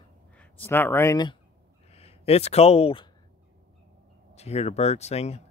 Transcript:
It's not raining. It's cold. Did you hear the birds singing?